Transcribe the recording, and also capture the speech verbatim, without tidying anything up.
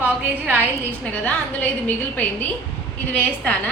పావు KG oil తీసిన కదా, అందులో ఇది మిగిలిపోయింది, ఇది వేస్తానా.